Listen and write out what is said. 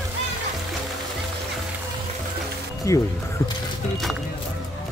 के हो यो?